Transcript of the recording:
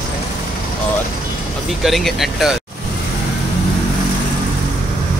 और अभी करेंगे एंटर।